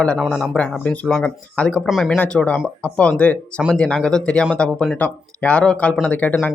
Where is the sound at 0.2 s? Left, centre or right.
Centre.